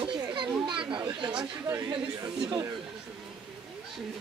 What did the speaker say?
Okay.